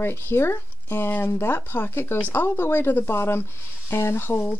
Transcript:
Right here, and that pocket goes all the way to the bottom and holds.